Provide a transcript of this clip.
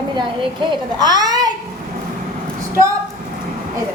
আমি রেখে এটা, স্টপ। এই।